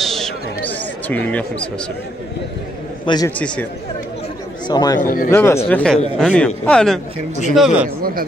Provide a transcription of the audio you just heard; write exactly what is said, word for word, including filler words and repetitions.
ثمنمية وخمسة وسبعين. الله يجيب تيسير. السلام عليكم، لاباس بخير هانيه، أهلا لاباس.